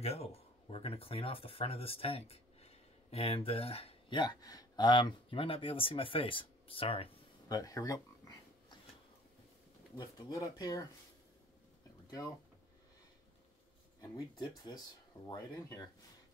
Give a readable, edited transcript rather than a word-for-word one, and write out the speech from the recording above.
Go. We're going to clean off the front of this tank. And yeah, you might not be able to see my face. Sorry. But here we go. Lift the lid up here. There we go. And we dip this right in here.